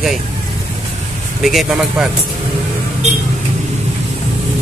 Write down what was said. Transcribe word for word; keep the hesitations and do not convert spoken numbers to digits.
Bigay. Bigay pamagpag.